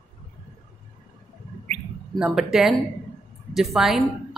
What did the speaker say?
Number 10, define